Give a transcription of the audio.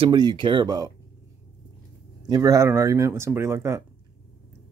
Somebody you care about. You ever had an argument with somebody like that?